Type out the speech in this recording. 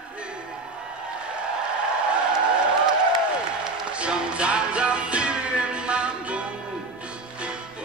Sometimes I feel it in my bones.